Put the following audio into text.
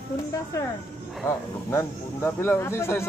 Punda, sir. Ah, lugnan. Punda pila si size.